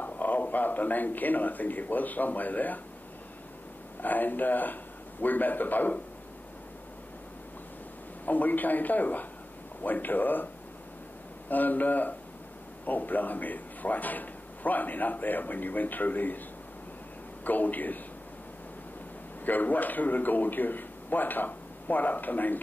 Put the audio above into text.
Halfway up to Nankin, I think it was, somewhere there. And we met the boat, and we changed over. I went to her, and oh, blimey, frightening, frightening up there when you went through these gorges. You go right through the gorges, right up to Nankin.